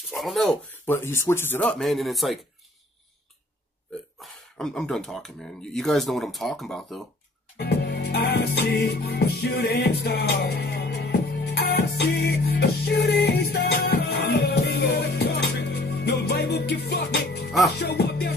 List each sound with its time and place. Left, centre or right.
0.1 s speech: centre
4.2 s speech: centre
7.5 s music: left